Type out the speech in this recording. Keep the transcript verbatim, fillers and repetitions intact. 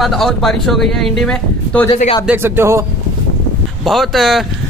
बाद और बारिश हो गई है इंडी में। तो जैसे कि आप देख सकते हो बहुत।